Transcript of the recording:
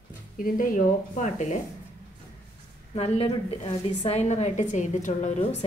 ഇതിന്റെ യോക്ക് പാർട്ടിൽ നല്ലൊരു ഡിസൈനറായിട്ട് ചെയ്തിട്ടുള്ളൊരു.